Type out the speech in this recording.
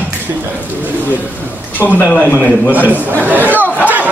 Foofu daal laay mën a yem, wasalaam.